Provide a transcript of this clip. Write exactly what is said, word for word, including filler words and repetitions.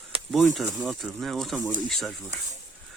Boyun tarafında, alt tarafında, yani ortam orada X harfi var.